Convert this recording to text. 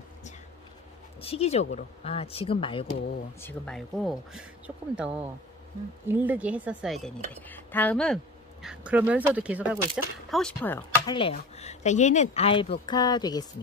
자, 시기적으로 지금 말고 조금 더 일르게 했었어야 되는데, 다음은 그러면서도 계속 하고 있죠. 하고 싶어요. 할래요. 자, 얘는 알부카 되겠습니다.